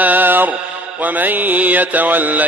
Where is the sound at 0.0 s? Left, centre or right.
Right.